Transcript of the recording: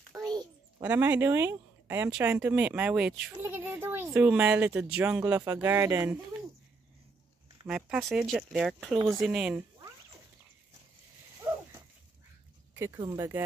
What am I doing? I am trying to make my way through my little jungle of a garden. My passage, they're closing in. Cucumber.